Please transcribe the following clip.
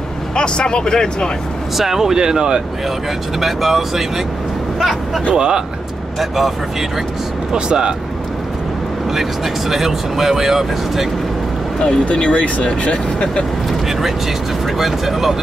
Ask Sam what we're doing tonight. Sam, what are we doing tonight? We are going to the Met Bar this evening. What? Met Bar for a few drinks. What's that? I believe it's next to the Hilton where we are visiting. Oh, you've done your research, eh? Me and Rich used to frequent it a lot,